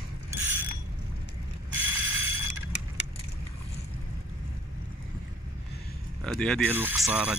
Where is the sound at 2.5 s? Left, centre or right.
Left.